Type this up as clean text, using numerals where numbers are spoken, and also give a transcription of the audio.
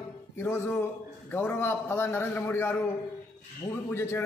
ఈరోజు గౌరవ ప్రధాని నరేంద్ర మోడీ గారు భూమి పూజ చేయడం.